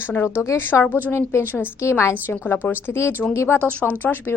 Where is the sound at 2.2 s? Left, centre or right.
Left.